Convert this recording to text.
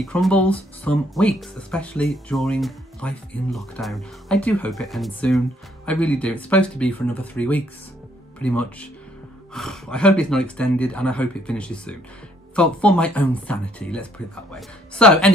Crumbles some weeks, especially during life in lockdown. I do hope it ends soon. I really do. It's supposed to be for another 3 weeks, pretty much. I hope it's not extended and I hope it finishes soon. For my own sanity, let's put it that way. So anyway.